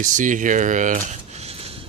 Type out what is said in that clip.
You see here.